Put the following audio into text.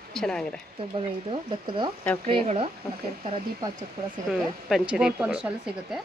ಚೆನ್ನಾಗಿದೆ. ತುಂಬ ಇದು ಬೆಕ್ಕದು ಟ್ರೇಗಳು ಮತ್ತೆ ಈ ತರ ದೀಪ ಹಚ್ಚೋದು ಕೂಡ ಸಿಗುತ್ತೆ. ಪಂಚದೀಪಗಳು. ಪಾಲಿಶ್ ಎಲ್ಲ ಸಿಗುತ್ತೆ.